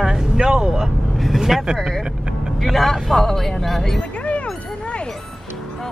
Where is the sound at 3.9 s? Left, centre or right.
Left.